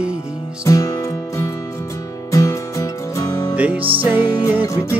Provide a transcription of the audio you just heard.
They say every